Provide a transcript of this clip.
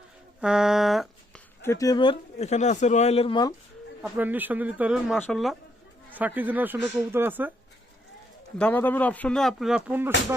কেটিএমের, এখানে আছে রয়্যালের মাল, আপনার নিঃসন্দেহে নিতে পারবেন মাশাল্লাহ। সাকি জেনারেশনের কবুতর আছে। দামাদামির অপশনে আপনারা 1500 টাকা।